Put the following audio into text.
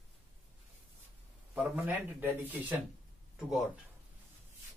Permanent dedication to God.